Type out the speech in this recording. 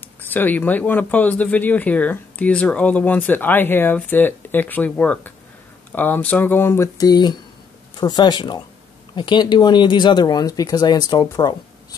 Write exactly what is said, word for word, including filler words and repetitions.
So you might want to pause the video here. These are all the ones that I have that actually work. Um, so I'm going with the professional. I can't do any of these other ones because I installed Pro.